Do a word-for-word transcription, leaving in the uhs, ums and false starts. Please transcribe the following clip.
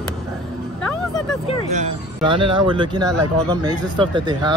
That was not that scary. Yeah. Ron and I were looking at like all the mazes stuff that they have.